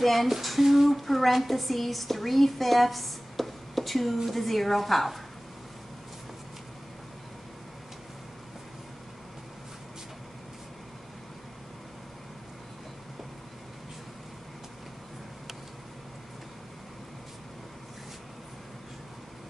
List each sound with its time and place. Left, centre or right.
0.0 s speech: centre